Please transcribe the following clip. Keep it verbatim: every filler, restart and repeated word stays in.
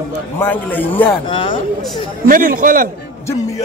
Maa ngi lay ñaan. Médoune, xoolal. Jëmmi.